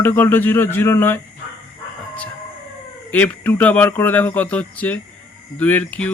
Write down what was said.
Equal to zero, zero নয়। আচ্ছা, F টুটা বার করে দেখো কত হচ্ছে। দুইয়ের কিউব।